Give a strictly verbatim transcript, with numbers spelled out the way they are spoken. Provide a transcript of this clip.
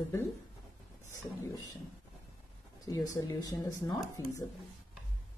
Solution. So your solution is not feasible.